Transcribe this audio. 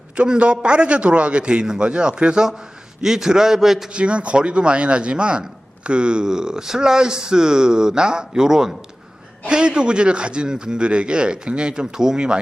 좀 더 빠르게 돌아가게 돼 있는 거죠. 그래서 이 드라이버의 특징은 거리도 많이 나지만 그 슬라이스나 요런 페이드 구질을 가진 분들에게 굉장히 좀 도움이 많이.